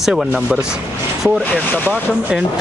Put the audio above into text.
7 numbers, 4 at the bottom and